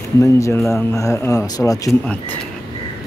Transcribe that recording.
Menjelang sholat Jumat.